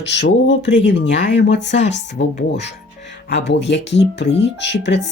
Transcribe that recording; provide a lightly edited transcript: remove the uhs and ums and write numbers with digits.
Чого прирівняємо Царство Боже, або в якій притчі?